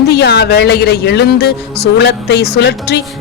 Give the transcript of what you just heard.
சந்தியா வேளையில எழுந்து சூலத்தை சுழற்றி.